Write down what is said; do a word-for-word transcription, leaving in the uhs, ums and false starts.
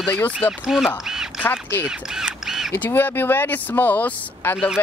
Use the puna, cut it. It will be very smooth and.